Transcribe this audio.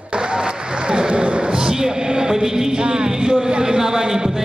Все победители и призеры соревнований.